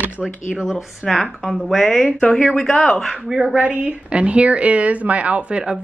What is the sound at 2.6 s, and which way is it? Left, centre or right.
Speech, centre.